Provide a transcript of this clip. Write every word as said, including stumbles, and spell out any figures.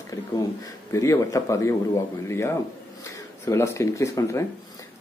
கிடைக்கும், பெரிய வட்டப்பாதையை உருவாகும் இல்லையா? So velocity increase பண்ணுறேன்.